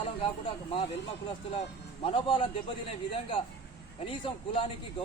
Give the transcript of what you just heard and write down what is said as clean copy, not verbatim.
కాకుండా మా వెల్మ కులస్తుల మనోభావాలను దెబ్బతినే విధంగా కనీసం కులానికి.